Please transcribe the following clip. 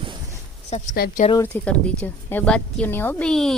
Subscribe જરૂરથી કરી દીજો. એ બાત્યુની હો બી.